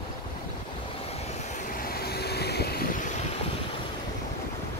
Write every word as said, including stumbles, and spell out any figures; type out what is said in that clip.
(no speech)